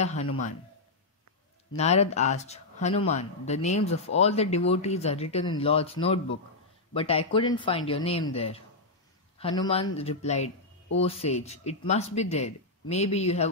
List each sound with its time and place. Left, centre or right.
0.0 s a man's voice: centre
1.8 s speech: centre